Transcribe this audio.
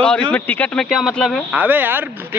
और इसमें टिकट में क्या मतलब है? अबे यार।